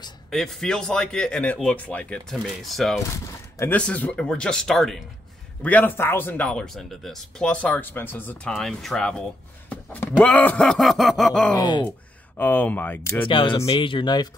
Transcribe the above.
It feels like it and it looks like it to me. So, and this is, we're just starting. We got $1,000 into this, plus our expenses of time, travel. Whoa! Oh my goodness. This guy was a major knife.